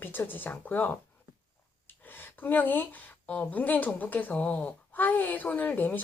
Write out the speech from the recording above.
비춰지지 않고요. 분명히 문재인 정부께서 화해의 손을 내미셨.